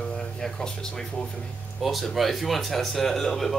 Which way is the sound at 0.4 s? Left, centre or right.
Centre.